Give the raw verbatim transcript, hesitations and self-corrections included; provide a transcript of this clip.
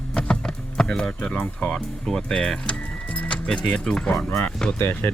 เดี๋ยวเราจะลองถอดตัวแต่ ไป test ดูก่อนว่าตัวแต่ใช้